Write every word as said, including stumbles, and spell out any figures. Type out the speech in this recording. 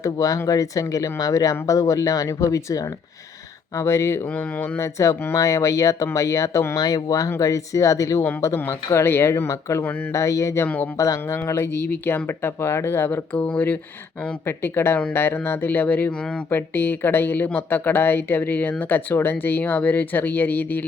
വിവാഹം കഴിച്ചെങ്കിലും അവർ അമ്പത് കൊല്ലം അനുഭവിച്ച് കാണും. അവർ എന്നു വെച്ചാൽ ഉമ്മായ വയ്യാത്ത വയ്യാത്ത ഉമ്മായ വിവാഹം കഴിച്ച് അതിൽ ഒമ്പത് മക്കൾ, ഏഴ് മക്കളുണ്ടായി. ഒമ്പത് അംഗങ്ങൾ ജീവിക്കാൻ പെട്ട പാട്. അവർക്ക് ഒരു പെട്ടിക്കട ഉണ്ടായിരുന്നു. അതിലവർ പെട്ടിക്കടയിൽ മൊത്തക്കടയായിട്ട് അവരിരുന്ന് കച്ചവടം ചെയ്യും. അവർ ചെറിയ രീതിയിൽ.